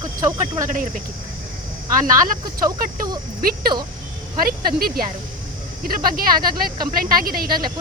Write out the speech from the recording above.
ಚೌಕಟ್ಟು ಒಳಗಡೆ ಇರಬೇಕಿತ್ತು. ಆ ನಾಲ್ಕು ಚೌಕಟ್ಟು ಬಿಟ್ಟು ಹೊರಗೆ ತಂದಿದ್ಯಾರು? ಇದ್ರ ಬಗ್ಗೆ ಆಗಾಗಲೇ ಕಂಪ್ಲೇಂಟ್ ಆಗಿದೆ ಈಗಾಗಲೇ.